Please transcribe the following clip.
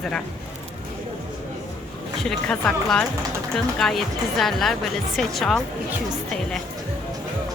Lira. Şöyle kazaklar bakın gayet güzeller. Böyle seç al 200 TL.